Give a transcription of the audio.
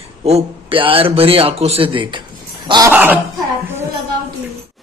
वो प्यार भरी आंखों से देख. खराब करू लगाव तुम्ही.